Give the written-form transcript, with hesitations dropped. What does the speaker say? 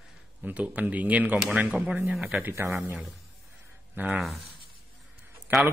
Untuk pendingin komponen-komponen yang ada di dalamnya lur. Nah, kalau